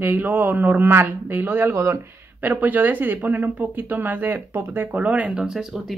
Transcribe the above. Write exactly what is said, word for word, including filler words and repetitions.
De hilo normal, de hilo de algodón. Pero pues yo decidí ponerle un poquito más de pop de color, entonces utilicé